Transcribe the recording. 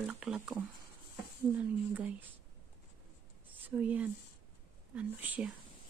Bulaklak oh. Tingnan niyo guys. So yan. Ano siya?